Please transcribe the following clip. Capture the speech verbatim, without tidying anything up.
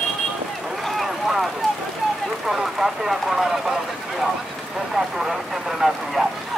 மூணாவது கூத்தலூர் சாத்தையா கோனார் அம்பலம் வித்யா, தேக்காட்டூர் ரவிச்சந்திரன் ஆசிரியார்.